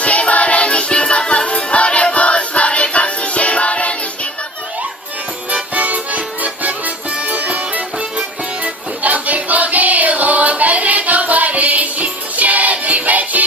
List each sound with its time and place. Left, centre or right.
0.0 s music: left
5.5 s music: right
7.1 s music: right
7.3 s music: right